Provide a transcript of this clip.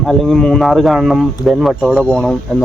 അല്ലെങ്കിൽ മൂന്നാർ കാണണം, then Vattavada പോകണം.